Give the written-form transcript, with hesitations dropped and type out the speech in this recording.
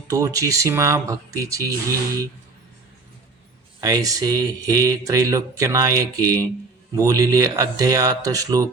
तोची सीमा भक्तीची ही. ऐसे हे त्रैलोक्यनायके बोलिले अध्यायात श्लोकी.